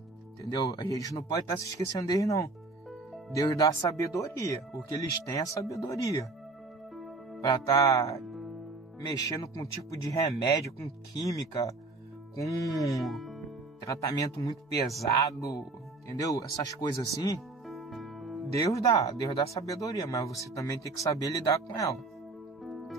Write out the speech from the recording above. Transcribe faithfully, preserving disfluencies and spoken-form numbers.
Entendeu? A gente não pode estar se esquecendo deles, não. Deus dá sabedoria. O que eles têm é sabedoria. Pra tá mexendo com tipo de remédio, com química, com tratamento muito pesado, entendeu? Essas coisas assim. Deus dá, Deus dá sabedoria, mas você também tem que saber lidar com ela.